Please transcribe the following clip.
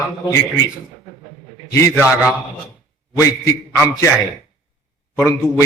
21 ही जागा वैयक्तिक आमची आहे, परंतु.